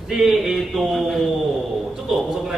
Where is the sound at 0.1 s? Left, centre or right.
Centre.